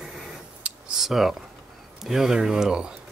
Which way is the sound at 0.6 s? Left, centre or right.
Centre.